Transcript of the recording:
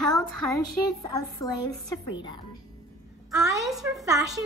Helped hundreds of slaves to freedom. I is for fashion.